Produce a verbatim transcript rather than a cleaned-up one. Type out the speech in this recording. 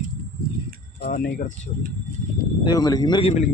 हाँ नहीं करती चोरी। देखो मिल गई मिल गई मिल गई।